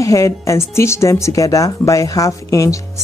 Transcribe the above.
Ahead and stitch them together by a 1/2 inch.